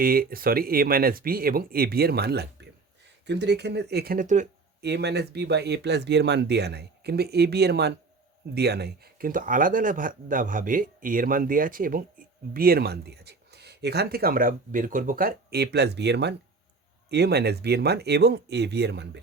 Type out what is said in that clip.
A, sorry, A minus B এবং A B এর মান লাগবে। কিন্তু এখানে তো এ মাইনাস বি বা এ প্লাস বি এর মান দেওয়া নাই, কিংবা এ বি এর মান দেওয়া নাই, কিন্তু আলাদা আলাদাভাবে এ এর মান দেওয়া আছে এবং বি এর মান দেওয়া আছে। এখান থেকে আমরা বের করবো কার? এ প্লাস বি এর মান, এ মাইনাস বি এর মান এবং এ বি এর মান বের।